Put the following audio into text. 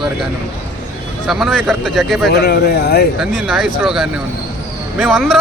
గారు కానివ్వండి, సమన్వయకర్త జగ్గయ్యపేట తంది నాగేశ్వరరావు గారిని ఉంది, మేమందరం.